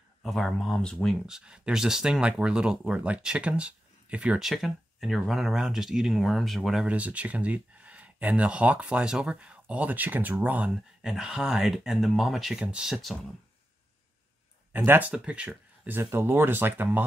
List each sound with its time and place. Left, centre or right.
0.2 s speech: centre
1.2 s speech: centre
4.4 s speech: centre
6.9 s speech: centre
11.0 s speech: centre
15.0 s speech: centre
16.0 s speech: right